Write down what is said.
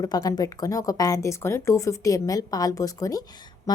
ఇప్పుడు పక్కన పెట్టుకొని ఒక ప్యాన్ తీసుకొని 250 ml పాలు పోసుకొని.